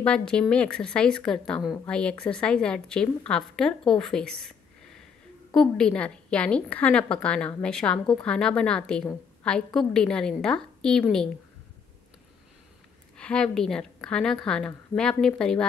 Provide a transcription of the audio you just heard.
बाद जिम में एक्सरसाइज करता हूँ। I exercise at gym after office. Cook dinner यानी खाना पकाना। मैं शाम को खाना बनाती हूँ। I cook dinner in the evening. Have dinner खाना खाना। मैं अपने परिवार।